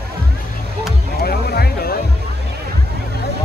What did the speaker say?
Ngồi không có thấy được.